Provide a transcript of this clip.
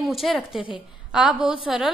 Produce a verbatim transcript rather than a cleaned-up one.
मूछें रखते थे। आप बहुत सरल।